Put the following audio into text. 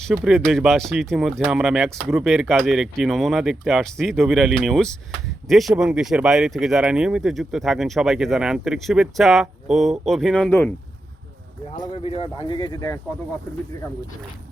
সুপ্রিয় দেশবাসী, ইতিমধ্যে আমরা ম্যাক্স গ্রুপের কাজের একটি নমুনা দেখতে আসছি। দবির আলী নিউজ। দেশ এবং দেশের বাইরে থেকে যারা নিয়মিত যুক্ত থাকেন সবাইকে জানাই আন্তরিক শুভেচ্ছা ও অভিনন্দন। ভালো করে ভিডিও ভাঙে গেছে, দেখেন কত গর্তের ভিতরে কাম করতে।